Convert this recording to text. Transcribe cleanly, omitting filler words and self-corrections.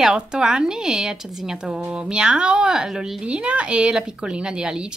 Ha 8 anni e ci ha disegnato Miao, Lollina e la piccolina di Alice.